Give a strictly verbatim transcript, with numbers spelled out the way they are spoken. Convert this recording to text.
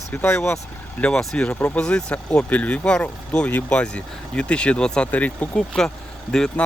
Вітаю вас! Для вас свіжа пропозиція Opel Vivaro в довгій базі, дві тисячі двадцятий рік покупка, дев'ятнадцять.